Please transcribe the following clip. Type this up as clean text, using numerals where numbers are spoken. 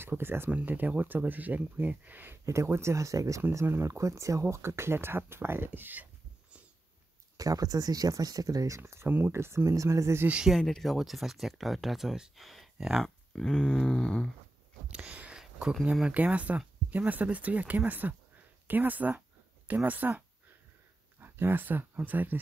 Ich gucke jetzt erstmal hinter der Rutsche, ob ich sich irgendwie hinter der Rutsche versteckt. Ich bin jetzt mal kurz hier hochgeklettert, weil ich glaube, dass er sich hier versteckt. Oder ich vermute es zumindest mal, dass er sich hier hinter dieser Rutsche versteckt, Leute. Also ich, ja. Gucken wir mal. Game Master. Game Master, bist du hier? Game Master. Game Master. Game Master. Game Master, komm, zeig dich.